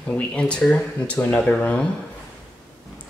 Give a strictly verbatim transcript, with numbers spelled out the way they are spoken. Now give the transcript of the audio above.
And we enter into another room.